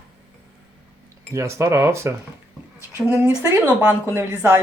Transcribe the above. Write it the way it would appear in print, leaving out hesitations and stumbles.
Я старався. Тільки вони мені все рівно в банку не влізають.